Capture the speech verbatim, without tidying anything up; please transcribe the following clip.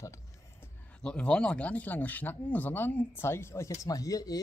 Hat. So, wir wollen noch gar nicht lange schnacken, sondern zeige ich euch jetzt mal hier eben.